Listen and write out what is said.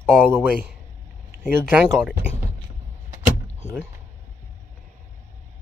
All the way. And you drank on it. Okay.